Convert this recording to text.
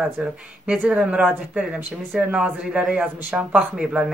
Necə dəfə müraciətlər eləmişəm, necə dəfə nazirliklərə yazmışam, baxmayıblar.